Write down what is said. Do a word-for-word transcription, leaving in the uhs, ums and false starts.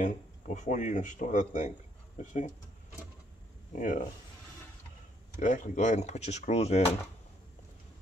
Before you even start, I think. You see? Yeah. You actually go ahead and put your screws in.